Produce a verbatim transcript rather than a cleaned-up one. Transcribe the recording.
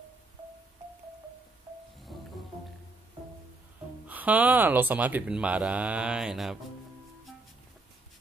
ฮ่าเราสามารถเปลี่ยนเป็นหมาได้นะครับ